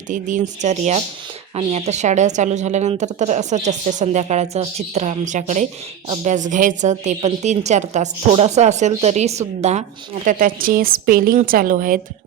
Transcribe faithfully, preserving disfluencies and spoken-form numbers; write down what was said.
ती दिनचर्या. आणि आता शाळा चालू झाल्यानंतर तर असंच असते संध्याकाळचं चित्र आमच्याकडे. अभ्यास घ्यायचं, ते पण तीन चार तास, थोडासा असेल तरीसुद्धा. आता त्याची स्पेलिंग चालू आहेत.